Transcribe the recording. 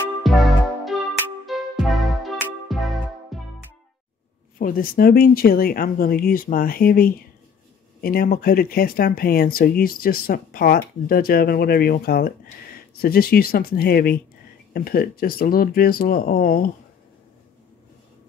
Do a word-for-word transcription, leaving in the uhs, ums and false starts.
For the snow bean chili, I'm gonna use my heavy enamel coated cast iron pan. So use just some pot, Dutch oven, whatever you wanna call it. So just use something heavy and put just a little drizzle of oil.